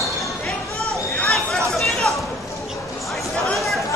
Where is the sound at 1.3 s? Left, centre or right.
Centre.